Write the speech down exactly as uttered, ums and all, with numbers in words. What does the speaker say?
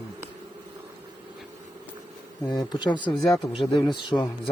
Почався взяток, вже дивлюсь, що.